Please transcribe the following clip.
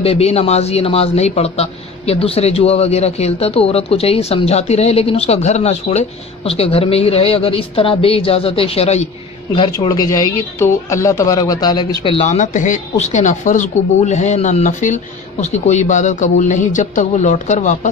बेनमाजी नमाज नहीं पढ़ता या दूसरे जुआ वगैरह खेलता, तो औरत को चाहिए समझाती रहे, लेकिन उसका घर ना छोड़े, उसके घर में ही रहे। अगर इस तरह बेइजाज़त शरई घर छोड़ के जाएगी तो अल्लाह तबारक व तआला की उस पर लानत है, उसके ना फ़र्ज़ कबूल है ना नफिल, उसकी कोई इबादत कबूल नहीं जब तक वो लौट कर वापस।